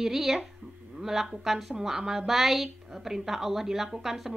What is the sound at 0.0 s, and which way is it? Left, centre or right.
A woman's voice, centre.